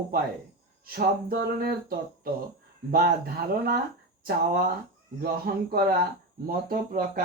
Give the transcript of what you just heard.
উপায়ে সব ধরনের তত্ত্ব বা ধারণা চাওয়া, গ্রহণ করা, মত প্রকাশ।